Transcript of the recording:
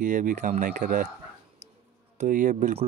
ये भी काम नहीं कर रहा है। तो ये बिल्कुल।